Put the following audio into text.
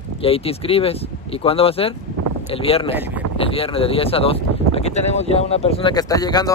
Y ahí te inscribes. ¿Y cuándo va a ser? El viernes. El viernes. El viernes de 10 a 2. Aquí tenemos ya una persona que está llegando.